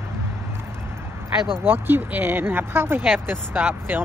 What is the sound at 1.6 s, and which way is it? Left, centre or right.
Speech, right.